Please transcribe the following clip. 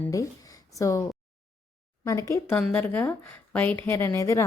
So మనకి తొందరగా white hair అనేది.